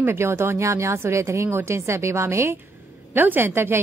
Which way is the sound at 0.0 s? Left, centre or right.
Right.